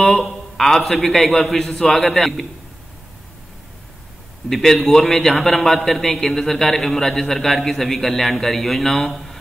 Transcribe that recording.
आप सभी का एक बार फिर से स्वागत है दीपेश गौर में, जहां पर हम बात करते हैं केंद्र सरकार एवं राज्य सरकार की सभी कल्याणकारी योजनाओं।